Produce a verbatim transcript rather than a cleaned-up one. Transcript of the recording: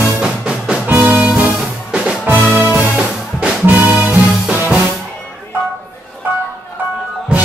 (no speech)